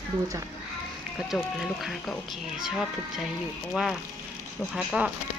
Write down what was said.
ดูจาก กระจกและลูกค้าก็โอเค ชอบถูกใจอยู่เพราะว่า ลูกค้าก็